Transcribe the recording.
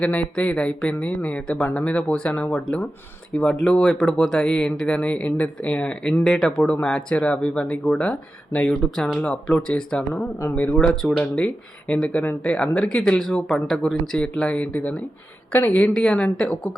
అయితే ఇది అయిపోయింది. నేనైతే బండ మీద పోసాను వడ్లు. ఈ వడ్లు ఎప్పుడు పోతాయి ఏంటిదని ఎండేటప్పుడు మ్యాచర్ అవి ఇవన్నీ కూడా నా యూట్యూబ్ ఛానల్లో అప్లోడ్ చేస్తాను, మీరు కూడా చూడండి. ఎందుకనంటే అందరికీ తెలుసు పంట గురించి ఎట్లా ఏంటిదని, కానీ ఏంటి అని అంటే ఒక్కొక్క.